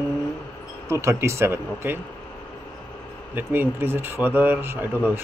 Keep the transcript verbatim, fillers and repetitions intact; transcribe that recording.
two thirty-seven. Okay, let me increase it further. I don't know if